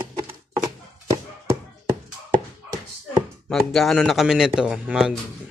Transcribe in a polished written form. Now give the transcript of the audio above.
Mag ano na kami nito, mag